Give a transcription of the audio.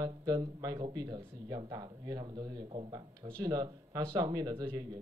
跟 micro:bit 是一样大的，因为它们都是公版。可是呢，它上面的这些元。